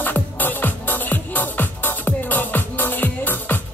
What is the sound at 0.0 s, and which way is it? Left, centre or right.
Music, left.